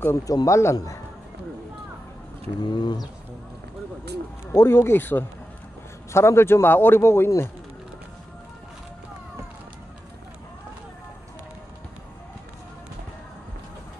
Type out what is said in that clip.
그럼 좀 말랐네. 오리 여기 있어. 사람들 좀 오리 보고 있네.